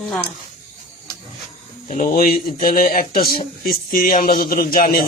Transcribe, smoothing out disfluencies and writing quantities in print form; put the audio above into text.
না। তাহলে একটা স্ত্রী আমরা যতটুকু জানি।